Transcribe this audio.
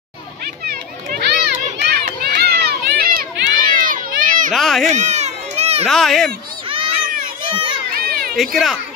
Rahim, Rahim, Iqra.